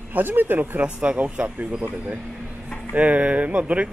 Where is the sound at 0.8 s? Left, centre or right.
Centre.